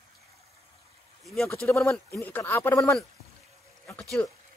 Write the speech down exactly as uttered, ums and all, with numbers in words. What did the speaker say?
Ini yang kecil teman-teman. Ini ikan apa teman-teman? Yang kecil.